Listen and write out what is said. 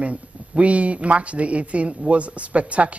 We match the 18 was spectacular.